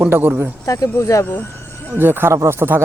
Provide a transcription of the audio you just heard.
কোনটা করবে? তাকে বোঝাবো। যে খারাপ রাস্তা থাকা।